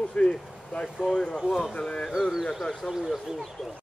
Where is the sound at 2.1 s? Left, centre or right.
Centre.